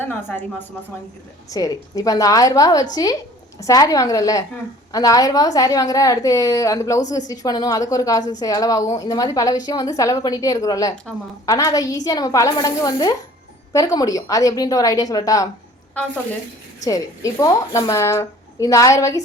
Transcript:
நான் சாரி மாசம் மாசம் வாங்கிக்கிறது. சரி, இப்போ அந்த 1000 ரூபாய் வச்சு saree வாங்குறல்ல, அந்த 1000 ரூபாய் saree வாங்குற, அடுத்து அந்த ப்ளவுஸு ஸ்டிச் பண்ணணும், அதுக்கு ஒரு காசு செலவாகும். இந்த மாதிரி பல விஷயம் வந்து செலவு பண்ணிட்டே இருக்கிறோம்ல. ஆமா. ஆனால் அதை ஈஸியாக நம்ம பல மடங்கு வந்து பெருக்க முடியும். அது எப்படின்ற ஒரு ஐடியா சொல்லட்டா? ஆ, சொல்லு. சரி, இப்போ நம்ம இந்த 1000 ரூபாய்க்கு.